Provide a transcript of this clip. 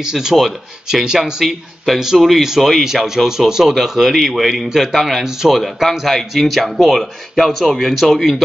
是错的。选项 C 等速率，所以小球所受的合力为零，这当然是错的。刚才已经讲过了，要做圆周运动。